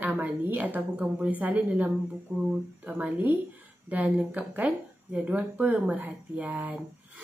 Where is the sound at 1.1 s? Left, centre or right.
Right.